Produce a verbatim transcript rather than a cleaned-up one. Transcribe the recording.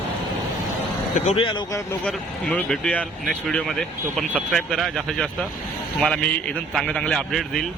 तर करूया लवकरात लवकर मिळू, भेटूया नेक्स्ट व्हिडिओमध्ये. तो पण सबस्क्राईब करा जास्तीत जास्त. तुम्हाला मी एकदम चांगले चांगले अपडेट देईल.